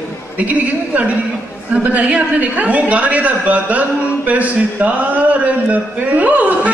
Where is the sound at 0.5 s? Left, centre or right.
Right.